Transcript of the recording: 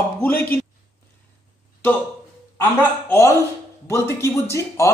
সবগুলোই কিন্তু। তো আমরা অল বলতে কি বুঝছি? অল।